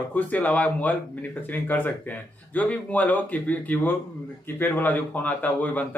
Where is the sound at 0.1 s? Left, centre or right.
Left.